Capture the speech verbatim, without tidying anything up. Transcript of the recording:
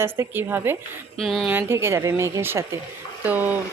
আস্তে কীভাবে ঢেকে যাবে মেঘের সাথে। তো।